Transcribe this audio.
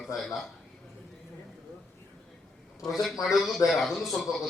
ಇಲ್ಲ. ಪ್ರೊಜೆಕ್ಟ್ ಮಾಡೋದು ಬೇರೆ, ಅದನ್ನು ಸ್ವಲ್ಪ.